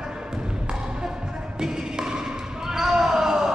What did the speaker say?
Bravo!